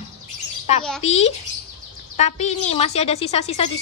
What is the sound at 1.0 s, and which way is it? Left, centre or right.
A woman's voice, centre.